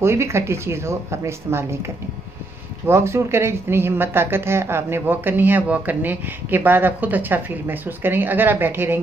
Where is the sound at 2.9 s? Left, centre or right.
Right.